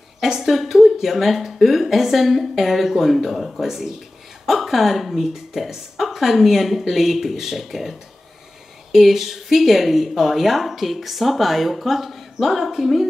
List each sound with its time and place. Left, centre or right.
0.2 s a woman's voice: centre
8.9 s a woman's voice: centre